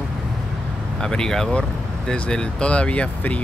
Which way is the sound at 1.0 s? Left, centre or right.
Centre.